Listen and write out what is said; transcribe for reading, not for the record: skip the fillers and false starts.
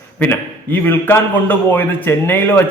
പിന്നെ ഈ വിൽക്കാൻ കൊണ്ടുപോയത് ചെന്നൈയിൽ.